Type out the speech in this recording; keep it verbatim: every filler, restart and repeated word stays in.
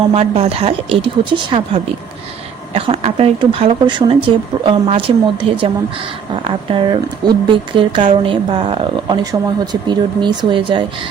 জমাট বাঁধা, এটি হচ্ছে স্বাভাবিক। এখন আপনারা একটু ভালো করে শোনেন যে মাঝে মধ্যে যেমন আপনার উদ্বেগের কারণে বা অনেক সময় হচ্ছে পিরিয়ড মিস হয়ে যায়।